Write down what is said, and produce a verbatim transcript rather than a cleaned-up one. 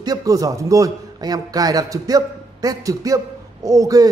Tiếp cơ sở chúng tôi, anh em cài đặt trực tiếp, test trực tiếp, ok.